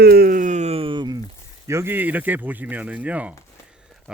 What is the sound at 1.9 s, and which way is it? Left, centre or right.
Speech, right.